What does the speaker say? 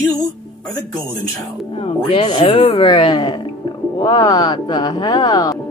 You are the golden child. Oh, get over it. What the hell?